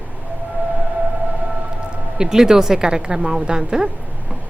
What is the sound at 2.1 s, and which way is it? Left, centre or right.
A woman's voice, centre.